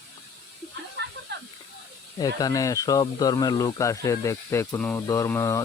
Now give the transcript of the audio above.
এখানে সব ধর্মের লোক আসে দেখতে, কোনো ধর্ম।